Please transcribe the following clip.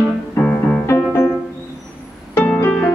(no speech)